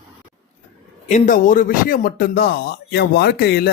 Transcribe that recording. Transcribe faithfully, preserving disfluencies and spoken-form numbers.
இந்த ஒரு விஷயம் மட்டும்தான் என் வாழ்க்கையில்.